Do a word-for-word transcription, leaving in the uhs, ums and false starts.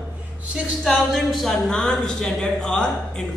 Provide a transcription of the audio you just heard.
Six thousand are non-standard or.